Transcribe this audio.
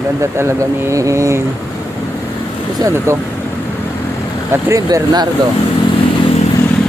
Ganda talaga ni... Kasi ano to? Kathryn Bernardo.